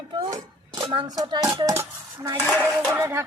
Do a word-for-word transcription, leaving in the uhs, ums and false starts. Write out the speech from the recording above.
একটু মাংসটা একটু নাড়িয়ে দেবো বলে।